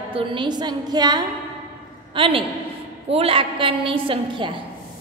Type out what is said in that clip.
વર્તુળની સંખ્યા અને કુલ આકારની સંખ્યા.